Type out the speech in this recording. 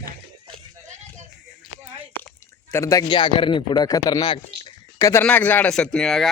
तर दग्या घरनी पुढं खतरनाक खतरनाक झाड असत निळा.